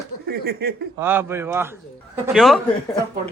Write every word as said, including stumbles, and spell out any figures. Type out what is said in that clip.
વાહ ભાઈ વાહ, કયો?